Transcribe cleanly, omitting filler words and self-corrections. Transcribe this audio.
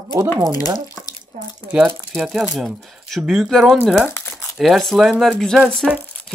O da mı 10 lira? Fiyat yazmıyor mu? Şu büyükler 10 lira. Eğer slime'lar güzelse.